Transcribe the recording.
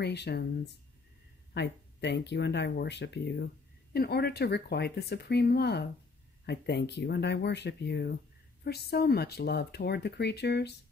Generations. I thank you and I worship you in order to requite the supreme love. I thank you and I worship you for so much love toward the creatures.